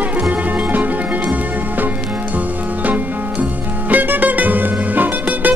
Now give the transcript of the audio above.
(no speech)